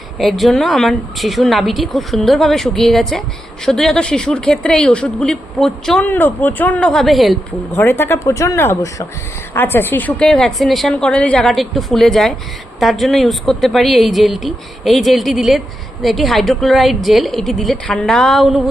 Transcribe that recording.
এর জন্য আমার শিশুর নাভিটি খুব সুন্দরভাবে শুকিয়ে গেছে। সদ্যজাত শিশুর ক্ষেত্রে এই ওষুধগুলি প্রচণ্ডভাবে হেল্পফুল, ঘরে থাকা প্রচণ্ড আবশ্যক। আচ্ছা, শিশুকে ভ্যাকসিনেশন করালে জায়গাটা একটু ফুলে যায়, তার জন্য ইউজ করতে পারি এই জেলটি। এই জেলটি দিলে, এটি হাইড্রোক্লোরাইড জেল, এটি দিলে ঠান্ডা অনুভূতি।